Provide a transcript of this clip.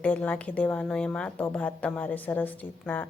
તેલ નાખી દેવાનું એમાં, તો ભાત તમારે સરસ રીતના.